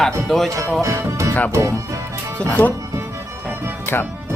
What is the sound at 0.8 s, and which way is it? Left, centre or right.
Speech, right.